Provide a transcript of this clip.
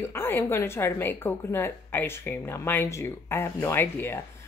I am going to try to make coconut ice cream. Now, mind you, I have no idea.